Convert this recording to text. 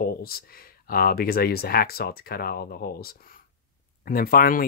Holes because I used a hacksaw to cut out all the holes. And then finally,